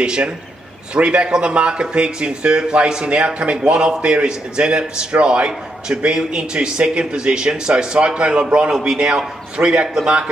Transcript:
Three back on the marker pegs in third place. And now coming one off there is Zenith Stride to be into second position. So Cyclone LeBron will be now three back the marker.